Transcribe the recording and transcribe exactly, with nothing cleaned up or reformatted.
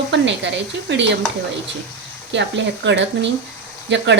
पण नाही करायची, मीडियम ठेवायची की आपल्या ह्या कडकणी ज्या कड.